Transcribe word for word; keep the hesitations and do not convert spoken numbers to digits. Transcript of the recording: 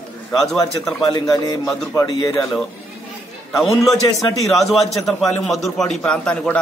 రాజువారి చింతలపాలెం కానీ మద్దూరుపాడు ఏరియాలో టౌన్లో చేసినట్టు ఈ రాజువారి చింతలపాలెం, మద్దూరుపాడు ఈ ప్రాంతాన్ని కూడా.